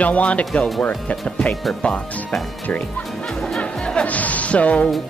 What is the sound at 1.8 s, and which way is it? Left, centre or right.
Speech, left.